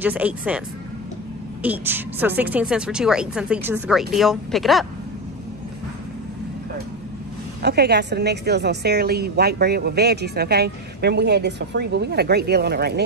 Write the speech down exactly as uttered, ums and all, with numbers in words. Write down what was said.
Just eight cents each. So sixteen cents for two or eight cents each is a great deal. Pick it up. Okay, guys, so the next deal is on Sara Lee white bread with veggies, okay? Remember, we had this for free, but we got a great deal on it right now.